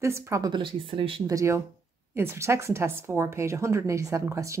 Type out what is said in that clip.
This probability solution video is for Text and Test 4, page 187, question